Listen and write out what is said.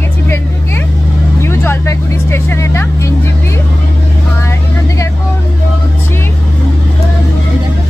গেছি ট্রেন থেকে, new Jalpaiguri station, এটা এনজিপি। আর এখান থেকে এখন উঠছি।